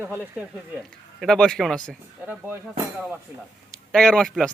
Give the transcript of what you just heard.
Holstein Friesian. এটা বয়স কেমন আছে? এটা বয়স আছে 11 মাস প্লাস। 11 মাস প্লাস।